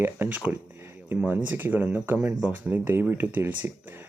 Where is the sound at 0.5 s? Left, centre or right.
Right.